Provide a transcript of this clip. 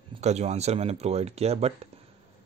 का जो आंसर मैंने प्रोवाइड किया है, बट।